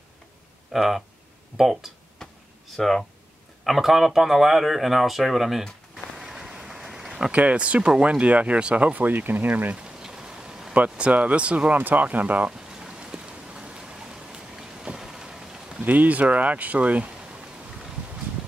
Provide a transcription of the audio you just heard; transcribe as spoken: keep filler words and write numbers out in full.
uh, bolt. So I'm gonna climb up on the ladder and I'll show you what I mean. Okay, it's super windy out here, so hopefully you can hear me. But uh, this is what I'm talking about. These are actually